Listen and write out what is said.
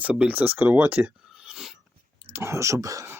Це бильце з кроваті, щоб.